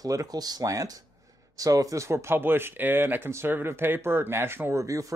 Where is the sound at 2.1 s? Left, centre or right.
Right.